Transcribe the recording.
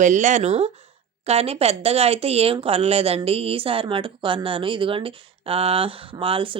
వెళ్ళాను. కానీ పెద్దగా అయితే ఏం కొనలేదండి. ఈసారి మటుకు కొన్నాను. ఇదిగోండి మాల్స్.